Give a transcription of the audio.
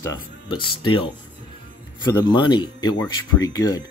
Stuff, but still, for the money, it works pretty good.